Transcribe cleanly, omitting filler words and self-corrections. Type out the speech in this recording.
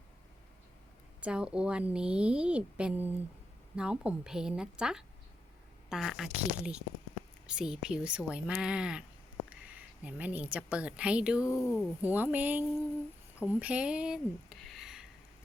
เจ้าอ้วนนี้เป็นน้องผม paint นะจ๊ะ ตาอะคริลิก สีผิวสวยมาก เนี่ยแม่หนิงจะเปิดให้ดู หัวเมง ผม paint